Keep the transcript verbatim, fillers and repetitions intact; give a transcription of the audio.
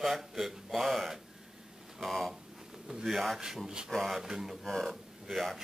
Affected by uh, the action described in the verb, the action.